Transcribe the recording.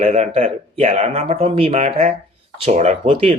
లేదంటారు. ఎలా నమ్మటం మీ మాట? చూడకపోతే.